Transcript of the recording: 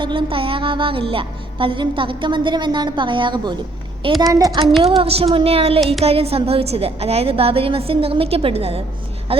ആളുകളും തയ്യാറാവാറില്ല. പലരും തർക്കമന്ദിരം എന്നാണ് പറയാറ് പോലും. ഏതാണ്ട് 500 വർഷം മുന്നെയാണല്ലോ ഈ കാര്യം സംഭവിച്ചത്. അതായത് ബാബരി മസ്ജിദ് നിർമ്മിക്കപ്പെടുന്നത്. അത്.